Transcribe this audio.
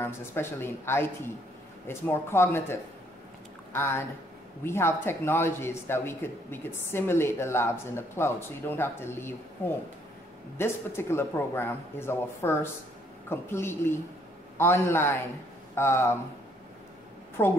Especially in IT, it's more cognitive, and we have technologies that we could simulate the labs in the cloud, so you don't have to leave home. This particular program is our first completely online program.